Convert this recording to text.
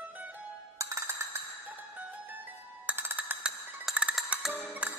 (no speech)